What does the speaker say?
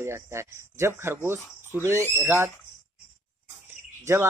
जाता है। जब खरगोश सुबह रात जब।